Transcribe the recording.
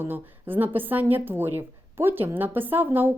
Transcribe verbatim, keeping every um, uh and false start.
З написання творів. Потім написав наукові.